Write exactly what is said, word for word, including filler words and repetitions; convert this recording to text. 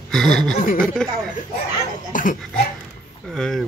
Câu là biết câu cá đây kìa.